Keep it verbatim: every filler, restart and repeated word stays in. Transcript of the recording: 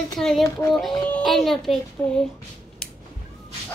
A tiny ball and a big ball.